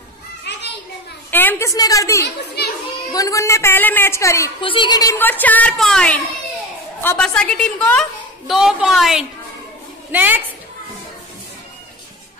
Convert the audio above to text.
M किसने कर दी? गुनगुन ने पहले मैच करी। खुशी की टीम को 4 पॉइंट और बसा की टीम को 2 पॉइंट। नेक्स्ट।